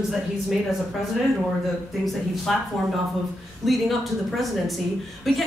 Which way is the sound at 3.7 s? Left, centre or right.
Centre.